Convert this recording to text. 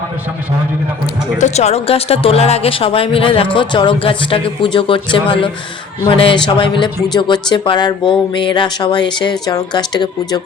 তো চড়ক গাছটা তোলার আগে সবাই মিলে দেখো চড়ক গাছটাকে পুজো করছে, ভালো মানে সবাই মিলে পুজো করছে, পাড়ার বউ মেয়েরা সবাই এসে চড়ক গাছটাকে পুজো।